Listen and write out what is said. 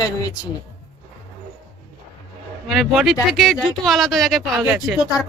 রয়েছে। মানে বডি থেকে জুতো আলাদা জায়গায় পাওয়া গেছে। জুতো তার।